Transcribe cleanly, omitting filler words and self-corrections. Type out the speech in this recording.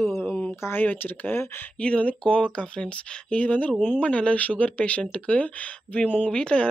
காய வச்சுருக்கேன். இது வந்து கோவக்காய் ஃப்ரெண்ட்ஸ். இது வந்து ரொம்ப நல்ல சுகர் பேஷண்ட்டுக்கு. உங்கள் வீட்டில்.